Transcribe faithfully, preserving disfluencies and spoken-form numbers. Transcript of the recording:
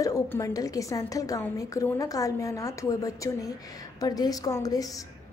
उपमंडल के सैंथल गांव में कोरोना काल में अनाथ हुए बच्चों ने प्रदेश कांग्रेस।